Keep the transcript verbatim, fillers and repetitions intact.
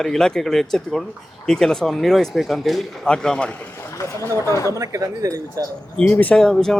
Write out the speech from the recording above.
ಇಲಾಖೆಗಳು ಎಚ್ಚೆತ್ತುಕೊಂಡು ಈ ಕೆಲಸವನ್ನು ನಿರ್ವಹಿಸಬೇಕಂತೇಳಿ ಆಗ್ರಹ ಮಾಡಿಕೊಂಡು ಈಗ ಸಂಬಂಧಪಟ್ಟವರ ಗಮನಕ್ಕೆ ತಂದಿದ್ದಾರೆ ಈ ವಿಚಾರವನ್ನು. ಈ ವಿಷಯ ವಿಷಯವನ್ನು.